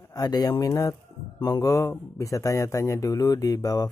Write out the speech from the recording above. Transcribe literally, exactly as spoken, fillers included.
Ada yang minat, monggo bisa tanya-tanya dulu di bawah.